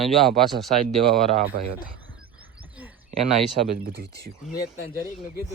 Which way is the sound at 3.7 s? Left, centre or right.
Right.